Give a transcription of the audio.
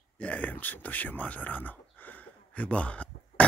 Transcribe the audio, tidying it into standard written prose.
Nie wiem, czym to się maże rano. Chyba.